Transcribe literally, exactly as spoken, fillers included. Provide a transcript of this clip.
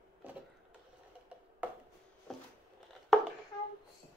House.